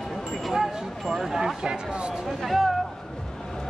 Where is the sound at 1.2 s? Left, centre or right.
Centre.